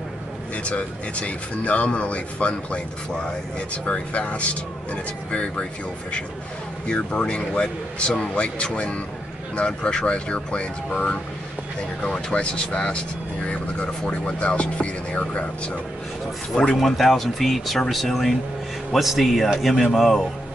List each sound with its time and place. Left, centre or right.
0.7 s speech: left
6.9 s speech: left
16.8 s speech: centre